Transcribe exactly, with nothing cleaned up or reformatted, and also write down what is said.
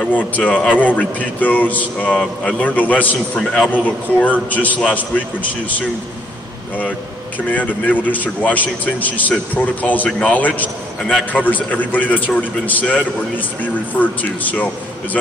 I won't, uh, I won't repeat those. Uh, I learned a lesson from Admiral LaCour just last week when she assumed uh, command of Naval District Washington. She said protocols acknowledged, and that covers everybody that's already been said or needs to be referred to. So as